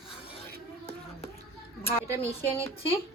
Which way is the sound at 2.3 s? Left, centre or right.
Centre.